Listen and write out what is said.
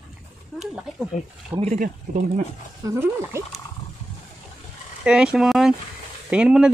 Laki. Ay, huwag mo kaya. Tutungin mo na. Laki. Eh, naman. Tingin mo na.